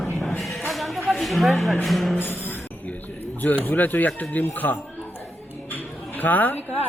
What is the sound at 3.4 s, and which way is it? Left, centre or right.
Speech, left.